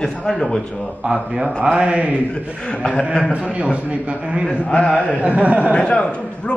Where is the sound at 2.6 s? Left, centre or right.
Left.